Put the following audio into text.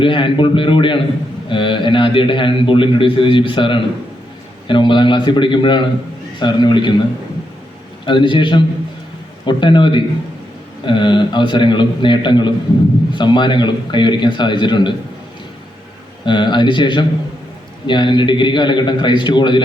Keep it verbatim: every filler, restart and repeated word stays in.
ഒരു hand ball player കൂടിയാണ്. ഏഹ് എന്നെ ആദ്യമായിട്ട് hand ball introduce ചെയ്തത് ജിബി സാറാണ്. ഞാൻ ഒമ്പതാം ക്ലാസ്സിൽ പഠിക്കുമ്പോഴാണ് സാറിനെ വിളിക്കുന്നത്. അതിനുശേഷം ഒട്ടനവധി ഏഹ് അവസരങ്ങളും നേട്ടങ്ങളും സമ്മാനങ്ങളും കൈവരിക്കാൻ സാധിച്ചിട്ടുണ്ട്. ഏഹ് അതിനുശേഷം ഞാൻ എന്റെ ഡിഗ്രി കാലഘട്ടം ക്രൈസ്റ്റ് കോളേജിൽ.